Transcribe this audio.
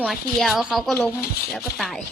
หัวทีเดียวเขาก็ล้มแล้วก็ตาย